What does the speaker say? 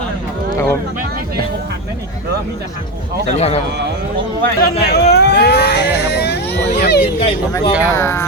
ครับผม ขออนุญาตครับ ขออนุญาตครับผม ขอบคุณครับผม